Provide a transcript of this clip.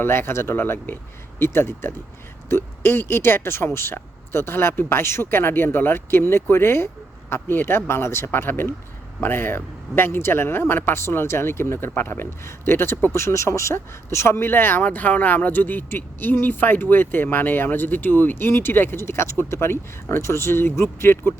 $1000 লাগবে, ইত্যাদি ইত্যাদি। তো এটা একটা সমস্যা। তো তাহলে আপনি 2200 কানাডিয়ান ডলার কেমনে করে আপনি এটা বাংলাদেশে পাঠাবেন, মানে ব্যাংকিং চ্যানেলে না, মানে পার্সোনাল চ্যানেলে কেমনে করে পাঠাবেন? তো এটা হচ্ছে প্রপোর্শনের সমস্যা। তো সব মিলায় আমার ধারণা, আমরা যদি একটু ইউনিফাইড ওয়েতে, মানে আমরা যদি একটু ইউনিটি রেখে যদি কাজ করতে পারি, আমরা ছোটো ছোটো যদি গ্রুপ ক্রিয়েট করতে